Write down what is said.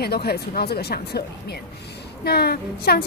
都可以存到这个相册里面。那相机。